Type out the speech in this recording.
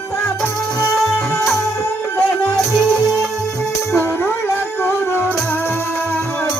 ಸಭಾಂಗಣದಿ ಸುರುಳ ಕುರುರ.